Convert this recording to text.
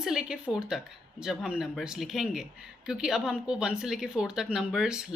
से लेके 4 तक जब हम नंबर्स लिखेंगे, क्योंकि अब हमको 1 से लेके 4 तक नंबर्स।